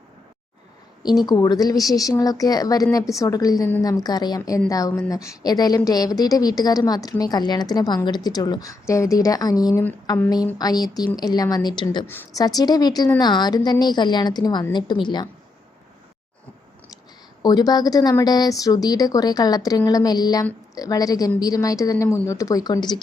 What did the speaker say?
ഇനി കൂടുതൽ വിശേഷങ്ങളൊക്കെ വരുന്ന എപ്പിസോഡുകളിൽ നിന്ന് നമുക്കറിയാം എന്താവുമെന്ന്. ഏതായാലും രേവതിയുടെ വീട്ടുകാർ മാത്രമേ കല്യാണത്തിന് പങ്കെടുത്തിട്ടുള്ളൂ. രേവതിയുടെ അനിയനും അമ്മയും അനിയത്തിയും എല്ലാം വന്നിട്ടുണ്ട്. സച്ചിയുടെ വീട്ടിൽ നിന്ന് ആരും തന്നെ ഈ കല്യാണത്തിന് വന്നിട്ടുമില്ല. ഒരു ഭാഗത്ത് നമ്മുടെ ശ്രുതിയുടെ കുറേ കള്ളത്തരങ്ങളും എല്ലാം വളരെ ഗംഭീരമായിട്ട് തന്നെ മുന്നോട്ട് പോയിക്കൊണ്ടിരിക്കുക.